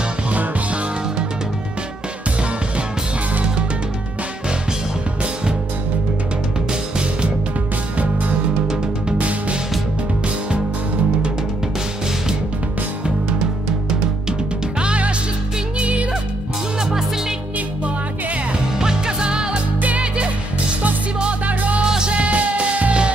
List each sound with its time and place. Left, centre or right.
6.7 s music: centre
8.0 s music: right
14.8 s music: right
18.8 s music: centre
19.8 s music: right
21.2 s music: right
21.8 s music: centre
22.1 s music: right